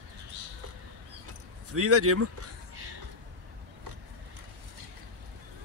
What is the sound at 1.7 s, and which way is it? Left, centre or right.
Speech, right.